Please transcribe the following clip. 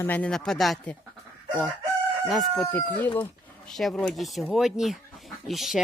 На мене нападати. О, нас потепліло ще вроді сьогодні і ще.